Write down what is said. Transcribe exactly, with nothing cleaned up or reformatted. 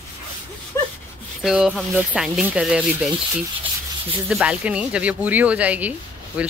तो हम लोग सैंडिंग कर रहे हैं अभी बेंच की। This is the balcony. जब ये पूरी हो जाएगी, will.